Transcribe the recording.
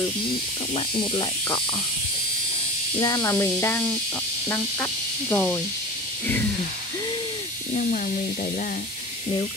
Các bạn một loại cỏ ra là mình đang cắt rồi. Nhưng mà mình thấy là nếu.